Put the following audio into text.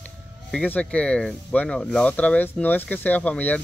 Fíjese que, bueno, la otra vez no es que sea familiar.